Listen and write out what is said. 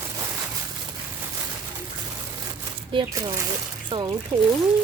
เรียบร้อย2 ถุง